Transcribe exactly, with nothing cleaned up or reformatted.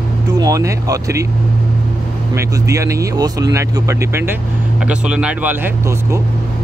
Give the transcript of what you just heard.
To on है और three में कुछ दिया नहीं है, वो सोलेनाइड के ऊपर डिपेंड है। अगर सोलेनाइड वाल है तो उसको।